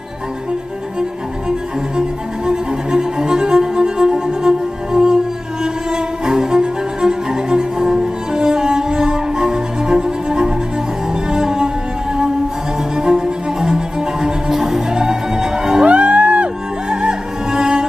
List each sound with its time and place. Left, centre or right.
2.0 s music: centre
12.9 s music: centre
15.8 s music: right
16.9 s music: centre